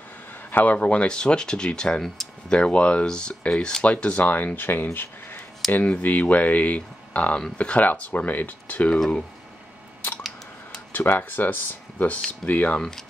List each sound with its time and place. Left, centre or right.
0.5 s speech: left; by 2.6 s centre
2.6 s speech: left
4.6 s speech: left
4.9 s a sound: left
5.7 s speech: left
8.9 s speech: centre
10.9 s speech: left